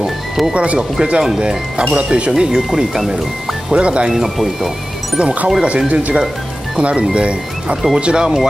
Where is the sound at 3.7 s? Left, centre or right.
Right.